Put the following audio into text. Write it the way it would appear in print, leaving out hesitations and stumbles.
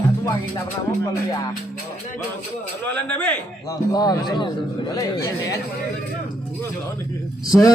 Tua kita pernah mokol ya. Sallu ala Nabi.